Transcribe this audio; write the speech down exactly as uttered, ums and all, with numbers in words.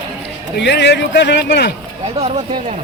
ಏನು ಹೇಳಿ ಸಣ್ಣಪ್ಪನ? ಎರಡು ಅರವತ್ತು ಹೇಳಿದೆ.